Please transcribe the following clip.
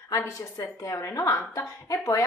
a 17,90 € e poi.